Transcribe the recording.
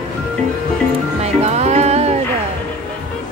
My God.